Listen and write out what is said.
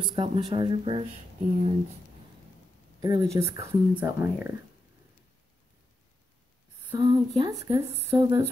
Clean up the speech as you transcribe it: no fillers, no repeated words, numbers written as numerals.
Scalp massager brush, and it really just cleans up my hair. So yes, guys, so those